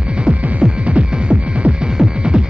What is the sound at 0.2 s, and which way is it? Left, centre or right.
Music, right.